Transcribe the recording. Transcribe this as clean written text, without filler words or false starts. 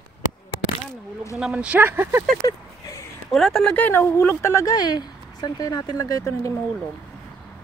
Ayan na naman, nahulog na naman siya. Wala talaga eh, nahuhulog talaga eh. Saan kaya natin lagay ito na hindi mahulog?